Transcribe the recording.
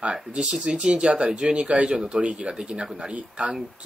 はい。実質1日あたり12回以上の取引ができなくなり、短期